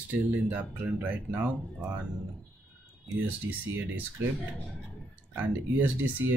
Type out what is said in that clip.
Still in the uptrend right now on USDCAD script, and USDCAD